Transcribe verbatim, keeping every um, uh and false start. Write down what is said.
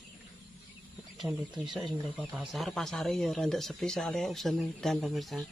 Jam pitu isuk wis mulai ke pasar. Pasare ya rada sepi soalnya usum udan, pemirsa.